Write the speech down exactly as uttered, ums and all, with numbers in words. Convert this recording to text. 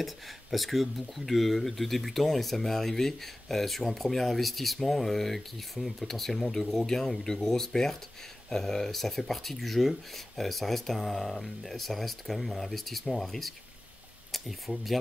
Parce que beaucoup de, de débutants, et ça m'est arrivé euh, sur un premier investissement, euh, qui font potentiellement de gros gains ou de grosses pertes. Euh, ça fait partie du jeu, euh, ça reste un, ça reste quand même un investissement à risque. Il faut bien.